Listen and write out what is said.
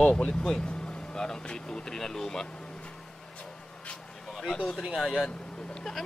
Oh, kulit mo eh. Parang 323 na luma. Yung mga 323 nga yan.